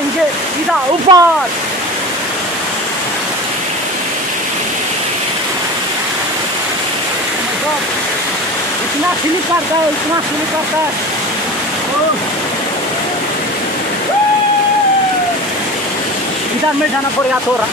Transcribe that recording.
सीधा ऊपर। इतना स्लिप करता है, इतना स्लिप करता है। इधर में जाना पड़ेगा थोड़ा।